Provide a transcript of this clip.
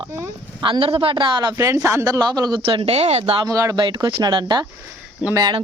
అందరితో పాటు రావాలా ఫ్రెండ్స్? అందరు లోపల కూర్చుంటే దాముగాడు బయటకు వచ్చినాడంట. ఇంకా మేడం.